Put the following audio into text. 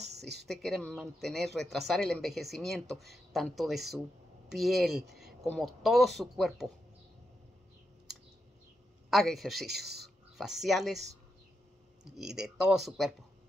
Si usted quiere mantener, retrasar el envejecimiento, tanto de su piel como todo su cuerpo, haga ejercicios faciales y de todo su cuerpo.